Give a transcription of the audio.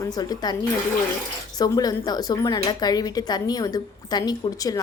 சொல்லிட்டு தண்ணி வந்து ஒரு சொம்பில் வந்து சொம்பை நல்லா கழுவிட்டு தண்ணியை வந்து தண்ணி குடிச்சிடலாம்.